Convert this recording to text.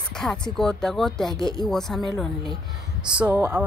Isikhathi kodwa ke i-watermelon le. So.